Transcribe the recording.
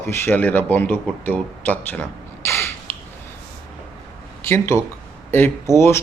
Official এরা বন্ধ করতেও চাচ্ছে না। কিন্তু এই পোস্ট।